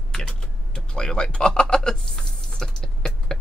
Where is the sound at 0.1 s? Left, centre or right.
Centre.